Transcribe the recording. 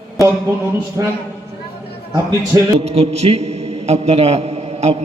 অর্পণ অনুষ্ঠান আপনি ছেলে করছি, আপনারা।